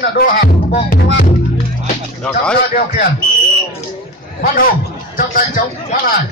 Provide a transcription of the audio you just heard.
Là Đô Học của Bộ Công an. Trọng tài điều khiển Văn Hùng, trọng tài chống Văn Hải.